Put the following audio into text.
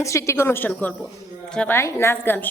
সাংস্কৃতিক অনুষ্ঠান করব, সবাই নাচ গান।